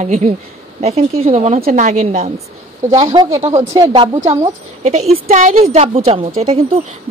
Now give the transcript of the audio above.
নাগিন, দেখেন কি সুন্দর, মনে হচ্ছে নাগিন ডান্স। তো যাই হোক, এটা হচ্ছে ডাব্বু চামচ, এটা স্টাইলিশ ডাব্বু চামচ। এটা কিন্তু